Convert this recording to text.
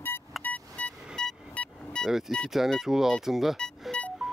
Evet, iki tane tuğla altında.